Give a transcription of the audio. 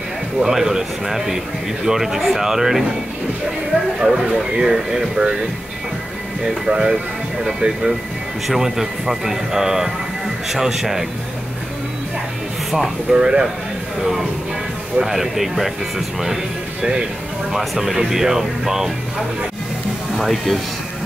I might go to Snappy. You ordered your salad already? I ordered one here and a burger and fries and a Big Move. We should have went to fucking Shell Shack. Fuck. We'll go right after. Dude, I had a big breakfast this morning. Same. My stomach will be out bum. Mike is